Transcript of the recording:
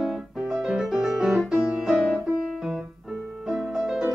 (no speech)